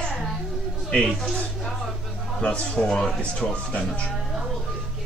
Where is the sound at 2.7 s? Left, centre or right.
Centre.